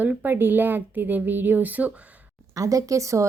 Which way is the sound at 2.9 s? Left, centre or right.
Right.